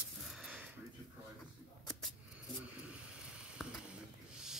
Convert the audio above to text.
Breach of privacy, forgery, criminal mischief.